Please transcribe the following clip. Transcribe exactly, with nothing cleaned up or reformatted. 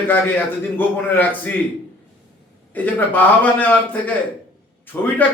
আগে এতদিন গোপনে রাখছি, এই যে একটা বাহবা নেওয়ার থেকে ছবিটা।